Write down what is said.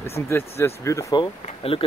Isn't this just beautiful? And look